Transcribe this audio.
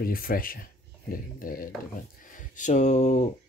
Pretty fresh. The one. So.